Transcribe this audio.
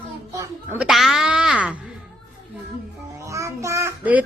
Ông ta.